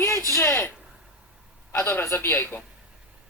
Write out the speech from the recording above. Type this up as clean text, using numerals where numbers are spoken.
Jedźże! A dobra, zabijaj go.